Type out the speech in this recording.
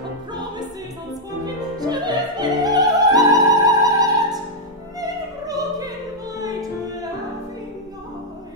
Of promises unspoken, shivers made heart, made broken by two laughing eyes.